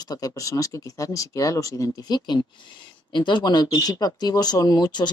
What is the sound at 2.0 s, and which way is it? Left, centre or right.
Speech, left.